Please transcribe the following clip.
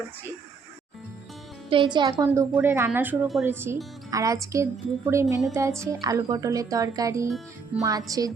তো এই যে এখন দুপুরে রান্না শুরু করেছি। আর আজকে দুপুরে মেনুতে আছে আলু পটলের তরকারি, মাছের।